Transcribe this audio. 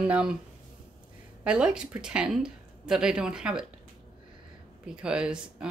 And I like to pretend that I don't have it because